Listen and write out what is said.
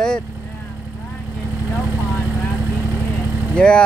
Yeah.